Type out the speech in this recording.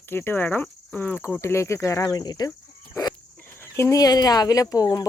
ആക്കിയിട്ട് വേണം കൂട്ടിലേക്ക് കയറാൻ വേണ്ടിയിട്ട്. ഇന്ന് ഞാൻ രാവിലെ പോകുമ്പോൾ.